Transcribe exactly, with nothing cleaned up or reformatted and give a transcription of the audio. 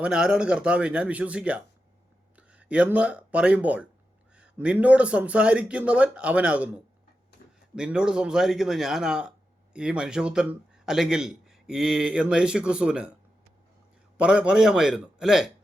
അവൻ ആരാണ് കർത്താവെ, ഞാൻ വിശ്വസിക്കാം എന്ന് പറയുമ്പോൾ നിന്നോട് സംസാരിക്കുന്നവൻ അവനാകുന്നു. നിന്നോട് സംസാരിക്കുന്ന ഞാനാ ഈ മനുഷ്യപുത്രൻ അല്ലെങ്കിൽ ഈ എന്ന് യേശു ക്രിസ്തുവിന് പറ പറയാമായിരുന്നു അല്ലേ?